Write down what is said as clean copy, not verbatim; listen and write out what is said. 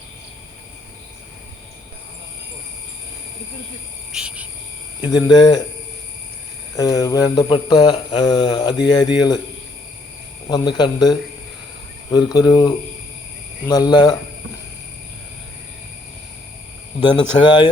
ഇതിന്റെ വേണ്ടപ്പെട്ട അധികാരികൾ വന്ന് കണ്ട് ഇവർക്കൊരു നല്ല ധനസഹായം.